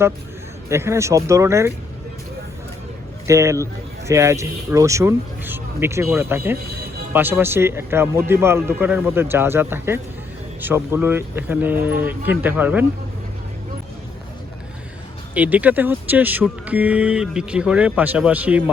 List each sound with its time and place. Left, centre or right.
0.7 s speech: centre
3.2 s speech: centre
15.4 s speech: centre